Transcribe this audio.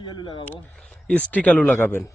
Stick আলু লাগাবেন।